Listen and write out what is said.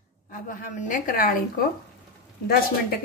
अब हमने कराली को 10 मिनट।